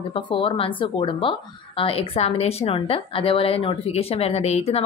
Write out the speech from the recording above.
ഇപ്പോൾ 4 മന്ത്സ് കൂടുമ്പോൾ എക്സാമിനേഷൻ ഉണ്ട്. അതേപോലെ തന്നെ നോട്ടിഫിക്കേഷൻ വരുന്ന ഡേറ്റ്.